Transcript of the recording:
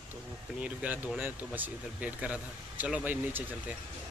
तो पनीर वगैरह धोना है, तो बस इधर वेट कर रहा था। चलो भाई नीचे चलते हैं।